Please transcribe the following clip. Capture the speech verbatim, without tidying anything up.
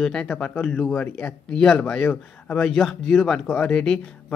यो चाहिँ तपाईँहरूको लोवर यल भयो। अब एफ जिरो भनेको अलरेडी।